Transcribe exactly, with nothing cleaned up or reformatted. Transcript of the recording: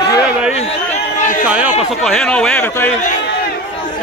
Diego aí, Michael passou correndo, ó o Everton aí.